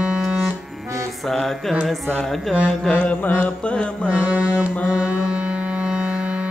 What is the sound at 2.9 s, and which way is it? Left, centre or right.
Mantra, left.